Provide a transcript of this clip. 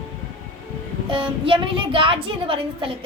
യമനിലെ ഗാജി എന്ന് പറയുന്ന സ്ഥലത്ത്.